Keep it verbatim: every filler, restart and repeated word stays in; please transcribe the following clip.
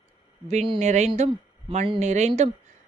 விண் நிறைந்தும் மண் நிறைந்தும்.